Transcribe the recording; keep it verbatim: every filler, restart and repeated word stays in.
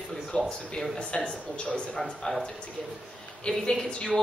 Fluclox would be a sensible choice of antibiotic to give. If you think it's your